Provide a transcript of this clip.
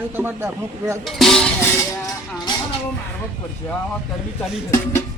તમારે દાખલો પકડાતો. આના મારવો જ પડશે. આમાં ચરબી ચડી છે.